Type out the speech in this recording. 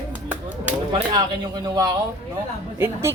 Ito pala akin yung kinuha ko, no? Hindi.